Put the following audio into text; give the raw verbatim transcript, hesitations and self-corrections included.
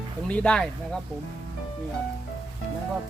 ตรงนี้ได้นะครับผม นี่ครับ นั่นก็